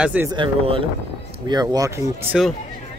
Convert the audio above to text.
As is everyone, we are walking to